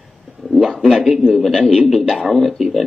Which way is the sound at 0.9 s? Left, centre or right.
Centre.